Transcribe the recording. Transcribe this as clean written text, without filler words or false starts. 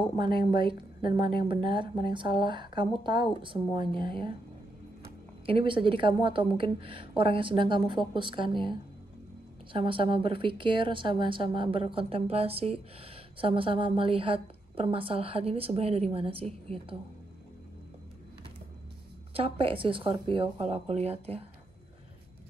Mana yang baik dan mana yang benar, mana yang salah. Kamu tahu semuanya ya. Ini bisa jadi kamu atau mungkin orang yang sedang kamu fokuskan ya. Sama-sama berpikir, sama-sama berkontemplasi, sama-sama melihat permasalahan ini sebenarnya dari mana sih gitu. Capek sih Scorpio kalau aku lihat ya.